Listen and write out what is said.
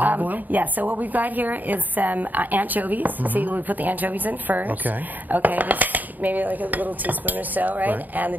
Olive oil? Yeah, so what we've got here is some anchovies. See, we put the anchovies in first. Okay. Okay, just maybe like a little teaspoon or so, right? And the